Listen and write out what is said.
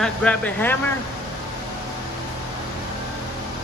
Grab a hammer.